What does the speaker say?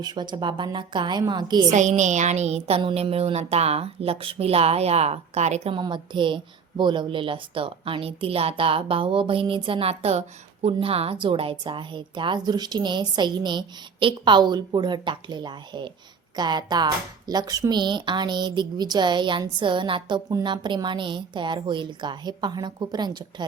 विश्वाच्या बाबांना काय मागेल? सईने आणि तनूने मिळून आता लक्ष्मीला या कार्यक्रमामध्ये बोलवलेलं असतं आणि तिला आता भाऊ बहिणीचं नातं पुन्हा जोडायचं आहे. त्याच दृष्टीने सईने एक पाऊल पुढं टाकलेलं आहे. काय आता लक्ष्मी आणि दिग्विजय यांचं नातं पुन्हा प्रेमाने तयार होईल का, हे पाहणं खूप रंजक ठरेल.